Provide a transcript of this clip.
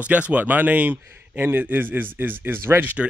Guess what? My name and is registered.